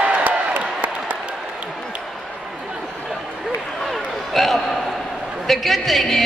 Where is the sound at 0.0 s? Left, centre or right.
Right.